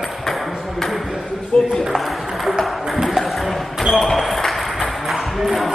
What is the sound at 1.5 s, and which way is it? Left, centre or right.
Speech, left.